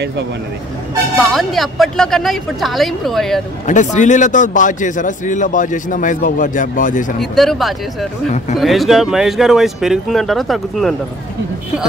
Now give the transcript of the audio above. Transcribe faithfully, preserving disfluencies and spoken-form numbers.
మహేష్ బాబు అనేది బాగుంది. అప్పట్లో కన్నా ఇప్పుడు చాలా ఇంప్రూవ్ అయ్యారు. అంటే శ్రీలీలతో బాగా చేశారా? శ్రీలీల బాగా చేసిందా, మహేష్ బాబు గారు బాగా చేశారా? ఇద్దరు బాగా చేశారు. మహేష్ గారు మహేష్ గారు వయసు పెరుగుతుందంటారా తగ్గుతుందంటారా?